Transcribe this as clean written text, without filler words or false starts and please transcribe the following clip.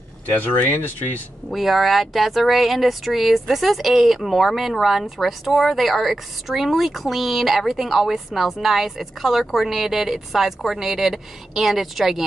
Deseret Industries. We are at Deseret Industries. This is a Mormon-run thrift store. They are extremely clean. Everything always smells nice. It's color coordinated, it's size coordinated, and it's gigantic.